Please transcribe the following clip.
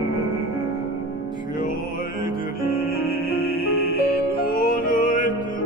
별들이 눈을.